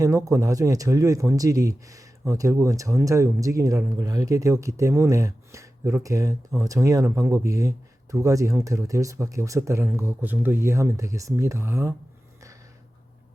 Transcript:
해놓고 나중에 전류의 본질이 결국은 전자의 움직임이라는 걸 알게 되었기 때문에 이렇게 정의하는 방법이 두 가지 형태로 될 수밖에 없었다라는 거, 그 정도 이해하면 되겠습니다.